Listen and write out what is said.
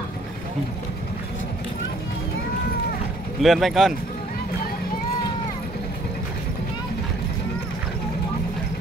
Lươn bĕ con.